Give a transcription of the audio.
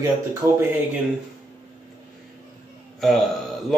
We got the Copenhagen.